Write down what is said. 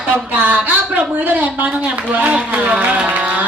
ตรงกลางอ้าวปรบมือตัวแทนบ้านน้องแอมด้วยนะคะ